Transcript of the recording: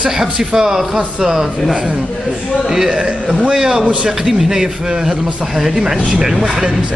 الصحة بصفة خاصة. نعم. هو واش قديم هنايا في هذه المصلحة هذه؟ ما عندكش شي معلومات على هذه المسألة؟